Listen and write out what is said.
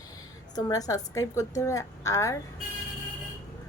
তোমরা সাবস্ক্রাইব করতে হবে আর।